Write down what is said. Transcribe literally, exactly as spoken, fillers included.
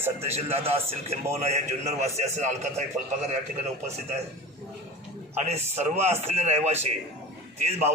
सत्यशील दादा असतील, किंबहुना या जुन्नरवासी असतील, अलकाताई फुलपगार या ठिकाणी उपस्थित आहेत आणि सर्व असलेले रहिवासी तीच भाव.